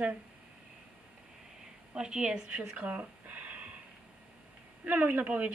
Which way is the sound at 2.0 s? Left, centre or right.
Centre.